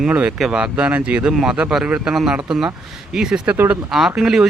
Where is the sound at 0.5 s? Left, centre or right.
Right.